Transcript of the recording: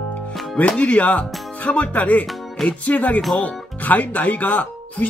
웬일이야, 3월달에 H해상에서 가입 나이가